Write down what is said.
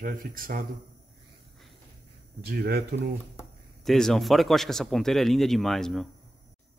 Já é fixado direto no Tesão. Fora que eu acho que essa ponteira é linda demais, meu.